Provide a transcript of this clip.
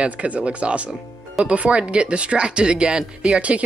Because it looks awesome. But before I get distracted again, the articulation.